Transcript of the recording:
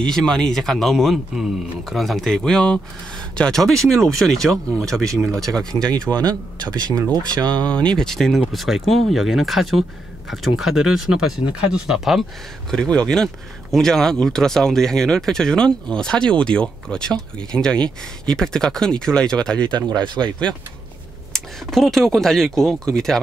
20만이 이제 갓 넘은 그런 상태이고요. 자, 접이식 미러 옵션 있죠. 접이식 미러, 제가 굉장히 좋아하는 접이식 미러 옵션이 배치되어 있는 걸 볼 수가 있고, 여기에는 카드, 각종 카드를 수납할 수 있는 카드 수납함, 그리고 여기는 웅장한 울트라 사운드의 향연을 펼쳐주는 사지 오디오. 그렇죠. 여기 굉장히 이펙트가 큰 이퀄라이저가 달려있다는 걸 알 수가 있고요. 프로토 에어컨 달려있고, 그 밑에 아마